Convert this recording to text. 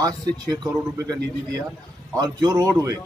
5 से 6 करोड़ रुपए का निधि दिया और जो रोड हुए।